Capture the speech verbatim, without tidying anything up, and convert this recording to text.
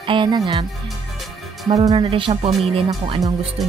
Ayan na nga, marunong na rin siyang pumili ng kung anong gusto.